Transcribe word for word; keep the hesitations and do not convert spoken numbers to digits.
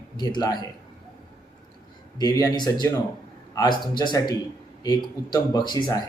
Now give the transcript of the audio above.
घेतला आहे. देवी आणि सज्जनो, आज तुमच्यासाठी एक उत्तम बक्षीस आहे.